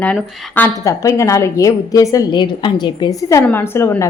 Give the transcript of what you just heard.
అంత తప్ప ఇంకా నాలో ఏ ఉద్దేశం లేదు అని చెప్పేసి తన మనసులో ఉన్న.